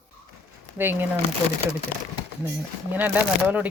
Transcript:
ഇതിങ്ങനെ നമുക്ക് ഒടിച്ചൊടിച്ചെടുക്കാം. ഇങ്ങനെ ഇങ്ങനെയല്ല, നല്ലപോലെ.